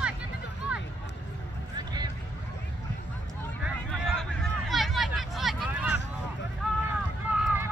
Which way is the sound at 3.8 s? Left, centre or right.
Centre.